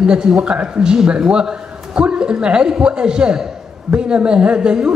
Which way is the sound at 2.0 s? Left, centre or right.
Centre.